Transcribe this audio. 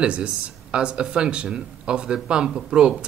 Analysis as a function of the pump probe.